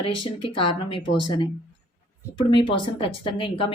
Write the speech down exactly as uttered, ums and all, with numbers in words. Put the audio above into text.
సెపరేషన్కి కారణం మీ పర్సనే. ఇప్పుడు మీ పర్సన్ ఖచ్చితంగా ఇంకా.